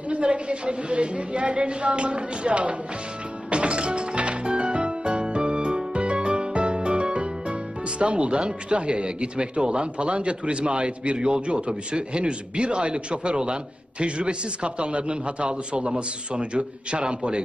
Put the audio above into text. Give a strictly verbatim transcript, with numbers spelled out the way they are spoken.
Hareket etmek üzeredir. Yerlerinizi almanız rica olunur. İstanbul'dan Kütahya'ya gitmekte olan falanca turizme ait bir yolcu otobüsü henüz bir aylık şoför olan tecrübesiz kaptanlarının hatalı sollaması sonucu şarampole.